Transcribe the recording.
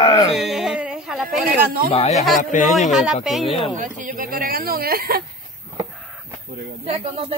Es jalapeño. Vaya, jalapeño. No, es jalapeño. Sí, yo creo que oregano, ¿eh?